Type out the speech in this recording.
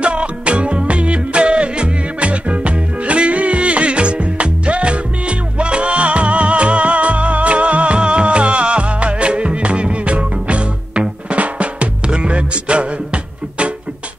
Talk to me, baby. Please tell me why. The next time.